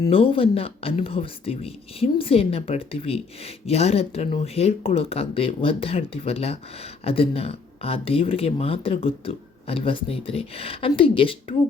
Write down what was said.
ನೋವನ್ನು ಅನುಭವಿಸ್ತೀವಿ, ಹಿಂಸೆಯನ್ನು ಪಡ್ತೀವಿ, ಯಾರ ಹತ್ರನೂ ಹೇಳ್ಕೊಳ್ಳೋಕ್ಕಾಗದೆ ಒದ್ದಾಡ್ತೀವಲ್ಲ, ಅದನ್ನು ಆ ದೇವರಿಗೆ ಮಾತ್ರ ಗೊತ್ತು ಅಲ್ವಾ ಸ್ನೇಹಿತರೆ? ಅಂತ ಎಷ್ಟೋ.